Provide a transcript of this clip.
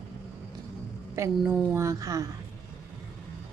แป้งนัวค่ะ